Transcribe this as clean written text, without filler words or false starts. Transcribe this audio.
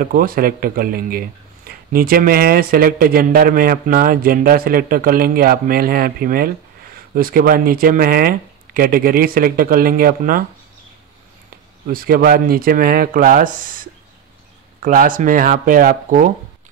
को सेलेक्ट कर लेंगे। नीचे में है सेलेक्ट जेंडर में अपना जेंडर सेलेक्ट कर लेंगे, आप मेल हैं या फीमेल। उसके बाद नीचे में है कैटेगरी सेलेक्ट कर लेंगे अपना। उसके बाद नीचे में है क्लास, क्लास में यहाँ पे आपको।